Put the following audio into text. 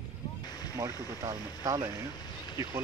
मर्खुको तालमा, ताल होइन, यो खोला।